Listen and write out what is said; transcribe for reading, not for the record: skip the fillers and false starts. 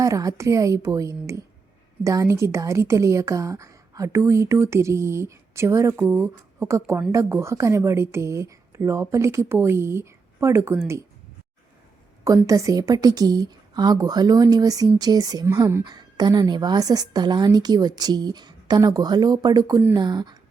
రాత్రి అయిపోయింది. దానికి దారి తెలియక అటూ ఇటూ తిరిగి చివరకు ఒక కొండ గుహ కనబడితే లోపలికి పోయి పడుకుంది. కొంతసేపటికి ఆ గుహలో నివసించే సింహం తన నివాస స్థలానికి వచ్చి తన గుహలో పడుకున్న.